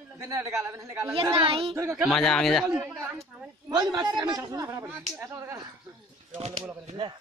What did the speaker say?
ये नहीं। मजा आ गया।